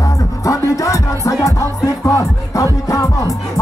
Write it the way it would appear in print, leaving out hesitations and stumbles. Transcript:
From the girl them say you come stick fast, come be calm.